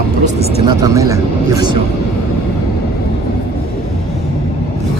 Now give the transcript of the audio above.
Просто стена тоннеля и все.